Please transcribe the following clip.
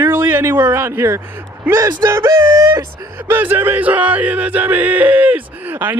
Nearly anywhere around here. Mr. Beast! Mr. Beast, where are you, Mr. Beast? I